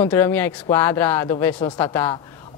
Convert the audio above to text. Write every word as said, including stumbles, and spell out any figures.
Contro la mia ex squadra, dove sono stata.